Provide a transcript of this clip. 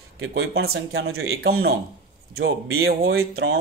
કે કોઈ પણ સંખ્યાનો જો એકમનો અંક જો 2 હોય, 3.